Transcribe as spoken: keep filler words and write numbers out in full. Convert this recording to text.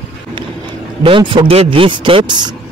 Don't forget these steps.